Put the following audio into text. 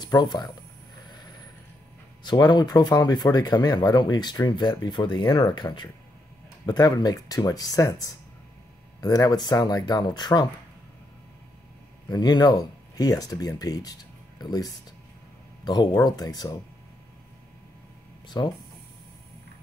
Profiled. So why don't we profile them before they come in? Why don't we extreme vet before they enter a country? But that would make too much sense. And then that would sound like Donald Trump. And you know he has to be impeached. At least the whole world thinks so. So,